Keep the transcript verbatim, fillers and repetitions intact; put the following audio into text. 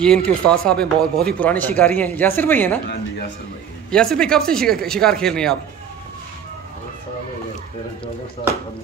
ये इनके उस्ताद साहब हैं, बहुत बहुत ही पुराने शिकारी हैं। यासिर भाई है ना? हाँ जी, यासिर भाई। यासिर भाई, कब से शिकार खेल रहे हैं आप? साल हो गए, तेरह चौदह साल।